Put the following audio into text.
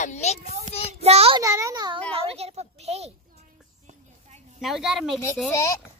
Mix it. No, no, no, no. Now we're gonna put paint. Now we gotta mix it.